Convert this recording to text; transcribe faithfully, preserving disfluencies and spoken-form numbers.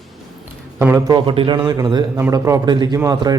നമ്മൾ പ്രോപ്പർട്ടിയിലാണ് നിൽക്കുന്നത്. നമ്മുടെ പ്രോപ്പർട്ടിയിലേക്ക് മാത്രമായിട്ട്.